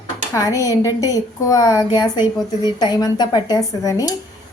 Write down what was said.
కానీ ఏంటంటే ఎక్కువ గ్యాస్ అయిపోతుంది, టైం అంతా పట్టేస్తుందని.